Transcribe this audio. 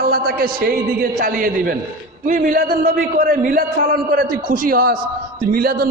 আল্লাহ তাকে সেই দিকে চালিয়ে দিবেন। তুই মিলাদুন নবী করে মিলাদ পালন করে তুই খুশি হস, তুই মিলাদুন।